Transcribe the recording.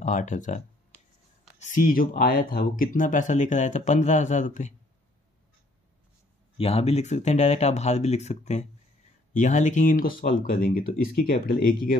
8,000। सी जब आया था वो कितना पैसा लेकर आया था, 15,000 रुपये। यहाँ भी लिख सकते हैं डायरेक्ट, आप बाहर भी लिख सकते हैं। यहाँ लिखेंगे, इनको सॉल्व करेंगे तो इसकी कैपिटल ए की।